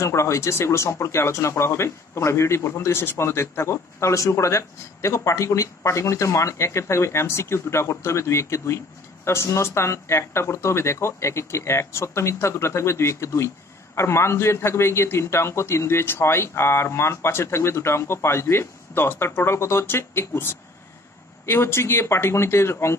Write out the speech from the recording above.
করা হয়েছে সেগুলো সম্পর্কে আলোচনা করা হবে। তোমরা ভিডিওটি প্রথম থেকে শেষ পর্যন্ত দেখতে থাকো। তাহলে শুরু করা যাক। দেখো, পাটিগণিতের মান একের থাকবে এমসিকিউ দুটা করতে হবে, 2 1 2। তারপর শূন্যস্থান একটা করতে হবে, দেখো 1 1 1, সত্য মিথ্যা দুটা থাকবে, 2 1 2। আর মান দুইয়ের থাকবে গিয়ে তিনটা অঙ্ক, 3 2 6, আর মান পাঁচের থাকবে দুটা অঙ্ক, 5 2 10। তার টোটাল কত হচ্ছে 21। এই হচ্ছে গিয়ে পাটিগণিতের অঙ্ক।